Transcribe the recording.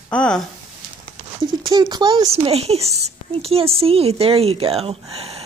Ah, you're too close, Mace. We can't see you. There you go.